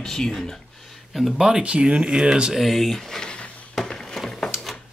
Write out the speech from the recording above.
Bodykun. And the Bodykun is a